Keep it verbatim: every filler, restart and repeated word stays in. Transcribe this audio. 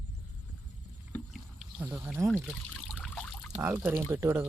ഉണ്ടോ? അനങ്ങുന്നില്ല. ആൾക്കറിയാം പെട്ടുകിടക്കും.